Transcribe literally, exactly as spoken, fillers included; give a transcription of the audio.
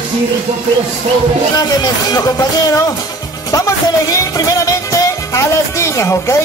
Los compañeros, vamos a elegir primeramente a las niñas, ¿ok?